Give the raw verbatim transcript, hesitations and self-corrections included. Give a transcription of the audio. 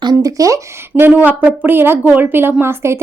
అందుకే నేను అప్పుడప్పుడు ఇలా gold peel off mask అయితే.